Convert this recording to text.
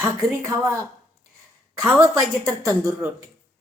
भाकरी खावा, खावं पाहिजे तर तंदूर रोटी.